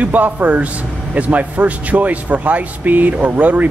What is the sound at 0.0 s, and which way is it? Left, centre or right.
A man's voice, right.